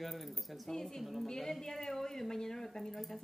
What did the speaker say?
Aunque sea el sábado, Sí, viene el día de hoy, mañana también lo alcanza.